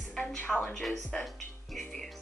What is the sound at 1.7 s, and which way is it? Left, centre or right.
Music, centre.